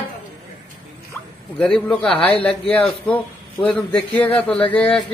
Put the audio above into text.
गरीब लोग का हाई लग गया उसको, वो एकदम देखिएगा तो लगेगा कि।